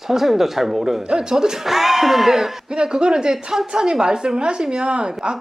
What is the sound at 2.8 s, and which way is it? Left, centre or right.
A woman's voice, right.